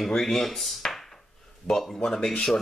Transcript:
Ingredients, but we want to make sure